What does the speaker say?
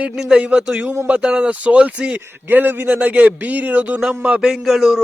ನಿಂದ ಇವತ್ತು you Mumba ತಂಡದ ಸೋಲ್ಸಿ ಗೆಲುವಿನ ನಗೆ ಬೀರಿರೋದು ನಮ್ಮ ಬೆಂಗಳೂರು.